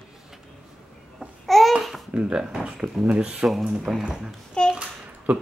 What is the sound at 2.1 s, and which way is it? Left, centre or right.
Speech, right.